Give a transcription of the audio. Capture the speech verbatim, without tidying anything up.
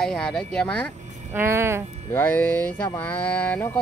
À, để che mát. À. Rồi sao mà nó có.